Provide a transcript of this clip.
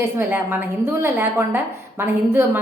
మన హిందువుల్లో లేకుండా మన.